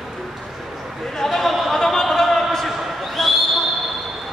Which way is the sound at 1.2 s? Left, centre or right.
Centre.